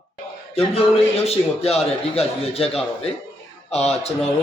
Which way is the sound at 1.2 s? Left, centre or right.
Left.